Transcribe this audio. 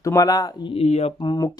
तुम्हाला.